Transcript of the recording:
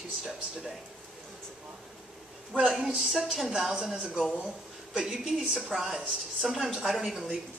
Steps today. That's a lot. Well, you set 10,000 as a goal, but you'd be surprised. Sometimes I don't even leave.